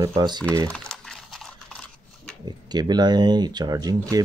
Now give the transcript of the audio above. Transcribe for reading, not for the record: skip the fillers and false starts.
मेरे पास ये एक केबल आया है, ये चार्जिंग केबल।